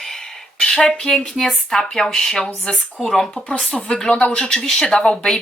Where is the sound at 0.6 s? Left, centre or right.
Centre.